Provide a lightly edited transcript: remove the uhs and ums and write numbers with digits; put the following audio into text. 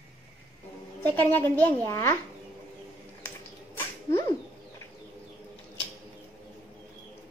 Cekernya gantian ya.